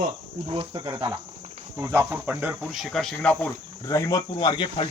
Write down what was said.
उद्ध्वस्त करत आला. तुळजापूर, पंढरपूर, शिखर शिंगणापूर, रहिमतपूर मार्गे.